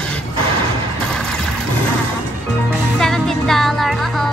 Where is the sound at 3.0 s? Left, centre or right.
Centre.